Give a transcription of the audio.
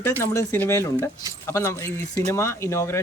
നമ്മൾ സിനിമയിലുണ്ട്. അപ്പം ഈ സിനിമ ഇനോഗ്രേഷൻ.